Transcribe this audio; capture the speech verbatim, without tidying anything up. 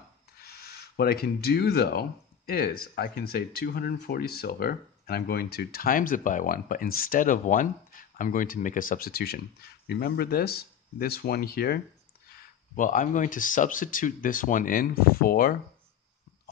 What I can do though is I can say two hundred forty silver, and I'm going to times it by one, but instead of one, I'm going to make a substitution. Remember this, this one here? Well, I'm going to substitute this one in for